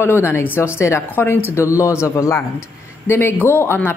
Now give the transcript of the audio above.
And exhausted according to the laws of the land, they may go on.